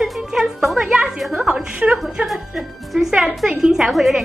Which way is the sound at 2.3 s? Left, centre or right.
Centre.